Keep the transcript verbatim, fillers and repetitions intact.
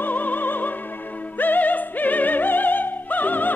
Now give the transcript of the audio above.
(no speech)